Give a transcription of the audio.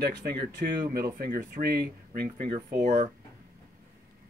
Index finger 2, middle finger 3, ring finger 4.